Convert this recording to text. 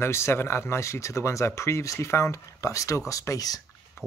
Those 7 add nicely to the ones I previously found, but I've still got space for